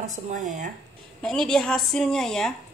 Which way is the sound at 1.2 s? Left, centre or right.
Centre.